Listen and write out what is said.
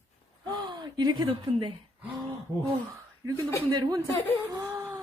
이렇게 높은데. 와, 이렇게 높은 데를 혼자.